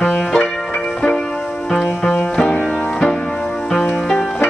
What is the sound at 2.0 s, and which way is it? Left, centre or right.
Music, centre.